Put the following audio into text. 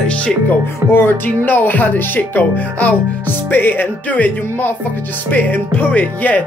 Shit go. Already know how that shit go. I'll spit it and do it. You motherfucker just spit it and put it. Yeah.